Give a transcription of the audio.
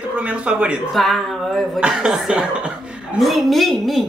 Pro menos favorito. Bah, eu vou te dizer. Mim.